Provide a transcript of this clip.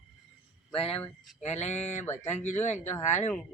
બરાબર, એટલે બધાને કીધું હોય ને તો સારું.